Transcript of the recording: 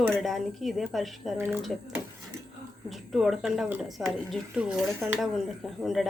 ఊడడానికి ఇదే పరిష్కారం అని నేను చెప్తాను. జుట్టు ఊడకుండా జుట్టు ఊడకుండా ఉండడానికి.